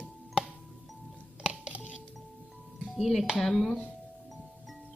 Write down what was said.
Y le echamos.